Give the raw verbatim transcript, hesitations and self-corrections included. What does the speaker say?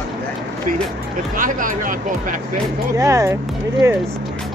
See, it's live out here on Colfax Day. Yeah, it is.